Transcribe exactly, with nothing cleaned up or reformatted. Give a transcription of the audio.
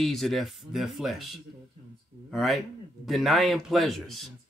Of their, their flesh. All right? Denying pleasures.